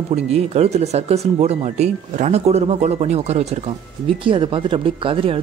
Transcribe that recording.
புடுங்கி கழுத்துல சர்க்கஸ்ன்னு போட மாட்டி ரணக்கொடூரமா கொலை பண்ணி உட்கார வச்சிருக்கான். விக்கி அதை பார்த்துட்டு அப்படியே கதறி.